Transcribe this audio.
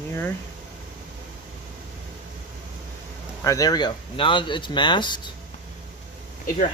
Here. Alright, there we go. Now it's masked. If you're